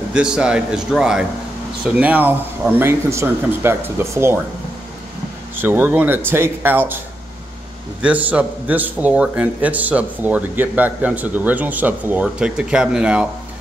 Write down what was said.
This side is dry. So now our main concern comes back to the flooring. So we're going to take out this floor and its subfloor to get back down to the original subfloor, take the cabinet out.